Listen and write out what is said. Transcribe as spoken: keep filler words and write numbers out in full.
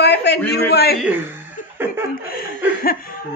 Wife and new wife.